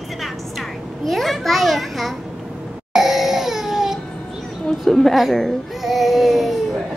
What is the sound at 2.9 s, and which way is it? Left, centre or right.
Crying, centre.